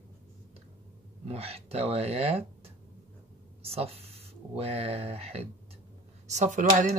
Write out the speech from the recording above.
محتويات صف واحد. الصف الواحد هنا.